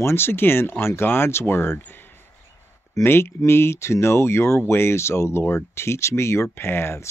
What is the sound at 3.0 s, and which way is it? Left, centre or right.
Speech, left.